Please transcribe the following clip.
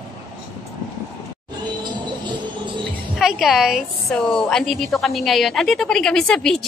Hi guys! So, andito kami ngayon. Andito pa rin kami sa BGC.